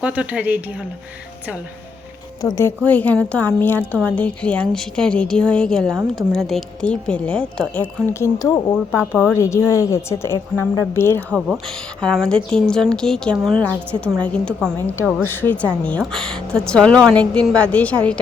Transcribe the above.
কতটা রেডি হলো, চলো। তো দেখো এখানে তো আমি আর তোমাদের ক্রিয়াংশিকা রেডি হয়ে গেলাম, তোমরা দেখতেই পেলে। তো এখন কিন্তু ওর পাপাও রেডি হয়ে গেছে। তো এখন আমরা বের হব। আর আমাদের তিনজনকেই কেমন লাগছে তোমরা কিন্তু কমেন্টে অবশ্যই জানিও। তো চলো, অনেক দিন বাদেই শাড়িটা।